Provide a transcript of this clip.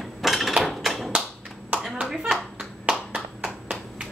And move your foot.